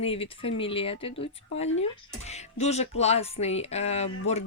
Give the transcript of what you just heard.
Від Фемілет ідуть спальні. Дуже класний.